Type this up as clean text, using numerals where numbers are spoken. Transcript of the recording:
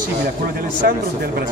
Simile a quello di Alessandro del Brasile.